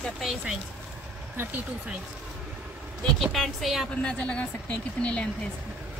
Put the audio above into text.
जाता है ये साइज 32 साइज। देखिए पैंट से ही आप अंदाज़ा लगा सकते हैं कितनी लेंथ है इसकी।